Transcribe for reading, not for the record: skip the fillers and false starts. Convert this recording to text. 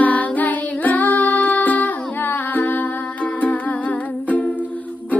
Nangangailangan.